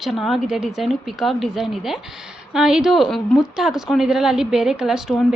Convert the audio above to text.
ಚೆನ್ನಾಗಿದೆ design, peacock design ಇದೆ. ಇದು ಮುತ್ತು ಹಾಕಿಸ್ಕೊಂಡಿದ್ರಲ್ಲ, ಅಲ್ಲಿ ಬೇರೆ ಕಲರ್ ಸ್ಟೋನ್.